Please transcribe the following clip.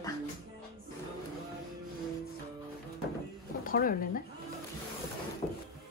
바로 열리네?